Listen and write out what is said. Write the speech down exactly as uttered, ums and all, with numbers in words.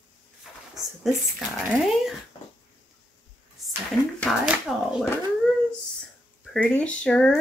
So this guy, seventy-five dollars. Pretty sure.